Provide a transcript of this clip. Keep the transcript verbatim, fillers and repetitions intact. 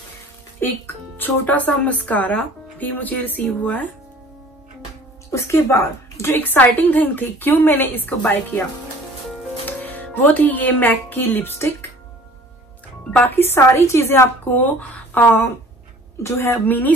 एक छोटा सा मस्कारा भी मुझे रिसीव हुआ है। उसके बाद जो एक्साइटिंग थिंग थी, क्यों मैंने इसको बाय किया, वो थी ये मैक की लिपस्टिक। बाकी सारी चीजें आपको आ, जो है मिनी।